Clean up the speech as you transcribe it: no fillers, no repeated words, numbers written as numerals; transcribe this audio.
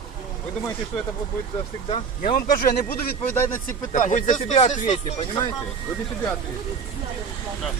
Вы думаете, что это вот будет всегда? Я вам кажу, я не буду відповідати на ці питання. Так вы за себя Це ответьте, понимаете? Вы за себя ответьте.